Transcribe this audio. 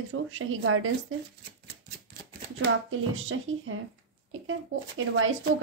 Through, सही guidance से जो आपके लिए सही है, ठीक है, वो एडवाइस, वो।